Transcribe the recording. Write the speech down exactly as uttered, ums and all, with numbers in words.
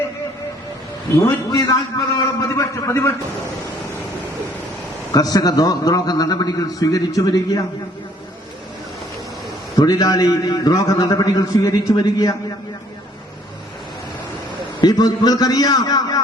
നൂറ്റി നാൽപ്പതോളം പ്രതിപക്ഷ പ്രതിപക്ഷ കർഷക ദ്രോ- ദ്രോഹ നടപടികൾ സ്വീകരിച്ചു വരിക, തൊഴിലാളി ദ്രോഹ നടപടികൾ സ്വീകരിച്ചു വരിക. ഇപ്പൊ നിങ്ങൾക്കറിയാം.